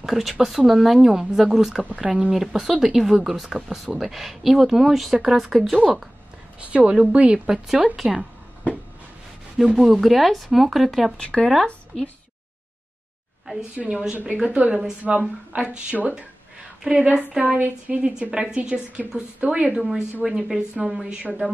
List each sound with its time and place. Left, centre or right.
0.0 s speech: centre
2.0 s a woman's voice: right
2.3 s a woman's voice: centre
6.6 s a woman's voice: right; by 8.3 s centre
9.6 s speech: centre
11.1 s speech: centre
13.8 s a woman's voice: centre
14.5 s a woman's voice: right
17.3 s a woman's voice: centre
17.6 s a woman's voice: right
18.3 s a woman's voice: centre
20.2 s a woman's voice: centre